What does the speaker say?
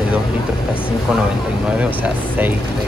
De 2 litros está 5,99, o sea, 6